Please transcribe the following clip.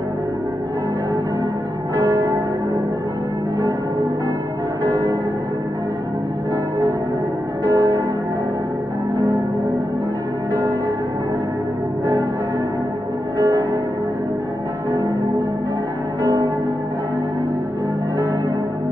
(no speech)